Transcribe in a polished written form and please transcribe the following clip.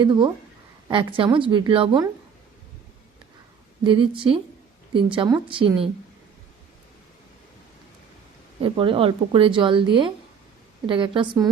দেবো 1 চামচ বিট লবণ, দিয়ে দিচ্ছি 3 চামচ চিনি। এরপরে অল্প করে জল দিয়ে এটাকে একটা স্মুথ।